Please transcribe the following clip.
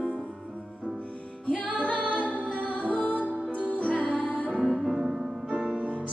Ja alla uttu.